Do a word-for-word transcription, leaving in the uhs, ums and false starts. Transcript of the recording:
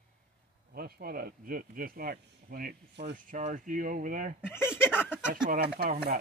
Well, that's what I, just, just like when it first charged you over there. Yeah. That's what I'm talking about.